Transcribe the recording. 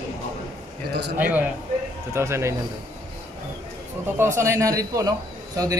Ay, wala. 2,900. So 2,900 po, no? Saudi.